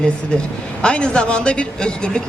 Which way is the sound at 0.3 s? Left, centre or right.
Centre.